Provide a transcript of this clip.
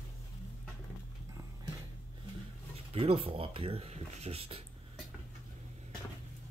It's beautiful up here. It's just.